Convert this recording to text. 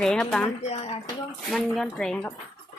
แสงครับตัง มันย้อนแสงครับ.